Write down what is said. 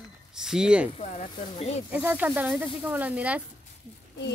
100. Para tu hermanita. Esas pantalonetas así como las miras.